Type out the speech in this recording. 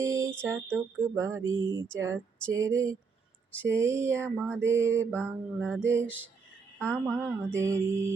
চাতক বাড়ি যাচ্ছে রে, সেই আমাদের বাংলাদেশ আমাদেরই।